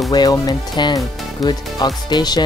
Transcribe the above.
Will maintain good oxidation.